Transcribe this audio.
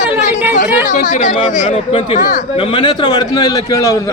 ಅದು ಒಪ್ಕೊಂತೀನಮ್ಮ, ನಾನು ಒಪ್ಕೊಂತೀನಿ. ನಮ್ಮ ಮನೆ ಹತ್ರ ಹೊಡೆದ್ನ ಇಲ್ಲ ಕೇಳ ಅವ್ರನ್ನ.